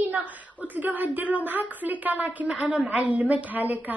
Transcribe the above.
وتلقاوها دير لهم هاك في les câlins كيما أنا معلمتها les.